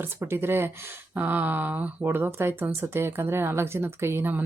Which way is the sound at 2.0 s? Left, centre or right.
Right.